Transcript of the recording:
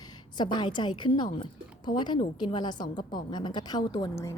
สบายใจขึ้นหน่อง เพราะว่าถ้าหนูกินวันละ2กระป๋องอะมันก็เท่าตัวนึงเลยนะ